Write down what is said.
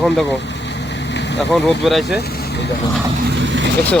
এখন দেখো, এখন রোদ বেরাইছে, এই দেখো, দেখছো?